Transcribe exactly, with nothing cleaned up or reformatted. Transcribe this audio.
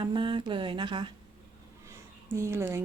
มากเลยนะคะ นี่เลย